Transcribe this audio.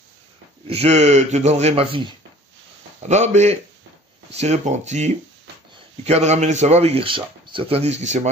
Je te donnerai ma fille. Alors, mais, il s'est repenti. Certains disent qu'il s'est marié.